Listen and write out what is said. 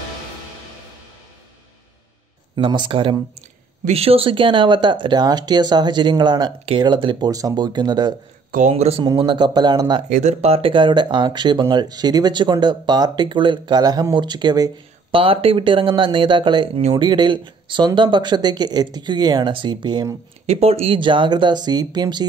നമസ്കാരം. വിശ്വസിക്കാനാവാത്ത രാഷ്ട്രീയ സാഹചര്യങ്ങളാണ് കേരളത്തിലിപ്പോൾ സംഭവിക്കുന്നത്. കോൺഗ്രസ് മുങ്ങുന്ന കപ്പലാണെന്ന എതിർ പാർട്ടിക്കാരുടെ ആക്ഷേപങ്ങൾ ശരിവെച്ചുകൊണ്ട് പാർട്ടിക്കുള്ളിൽ കലഹം മൂർച്ഛിക്കവേ പാർട്ടി വിട്ടിറങ്ങുന്ന നേതാക്കളെ ഞൊടിയിടയിൽ സ്വന്തം പക്ഷത്തേക്ക് എത്തിക്കുകയാണ് CPM. ഇപ്പോൾ ഈ ജാഗ്രത CPM.